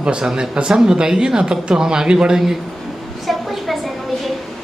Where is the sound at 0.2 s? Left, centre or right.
Centre.